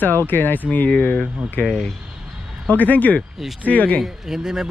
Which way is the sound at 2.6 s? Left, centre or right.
Left.